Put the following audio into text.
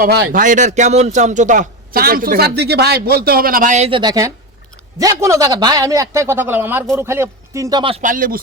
ভাই। ভাই, এটার কেমন চামচোতা? চামচুচার দিকে ভাই বলতে হবে না ভাই, এই যে দেখেন যে কোনো জায়গা ভাই, আমি একটাই কথা বললাম, আমার গরু খালি 3টা মাস পারলে বুঝতে।